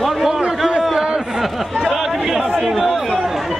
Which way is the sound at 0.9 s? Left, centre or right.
Right.